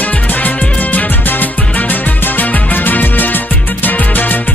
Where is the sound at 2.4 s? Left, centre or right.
Left.